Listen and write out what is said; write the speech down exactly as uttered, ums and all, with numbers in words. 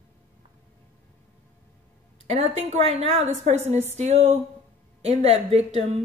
And I think right now this person is still in that victim.